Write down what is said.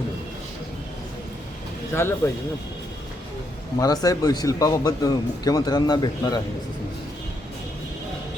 झालं पाहिजे ना. महाराज साहेब शिल्पाबाबत मुख्यमंत्र्यांना भेटणार आहे असं समजतं.